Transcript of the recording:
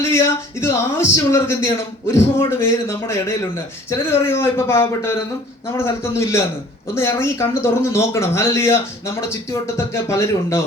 Hallelujah. ഇത് ആവശ്യമുള്ളവർക്ക് എന്ത് ചെയ്യണം? ഒരുപാട് പേര് നമ്മുടെ ഇടയിലുണ്ട്. ചിലർ പറയുമോ ഇപ്പൊ പാവപ്പെട്ടവരൊന്നും നമ്മുടെ സ്ഥലത്തൊന്നും ഇല്ല എന്ന്. ഒന്ന് ഇറങ്ങി കണ്ണ് തുറന്ന് നോക്കണം. ഹല്ലേലൂയ. നമ്മുടെ ചുറ്റുവട്ടത്തൊക്കെ പലരും ഉണ്ടാവും.